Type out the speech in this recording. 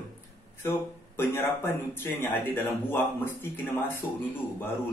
So penyerapan nutrien yang ada dalam buah mesti kena masuk dulu, baru.